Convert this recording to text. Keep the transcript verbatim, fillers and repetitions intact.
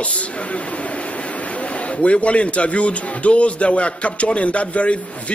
We equally interviewed those that were captured in that very.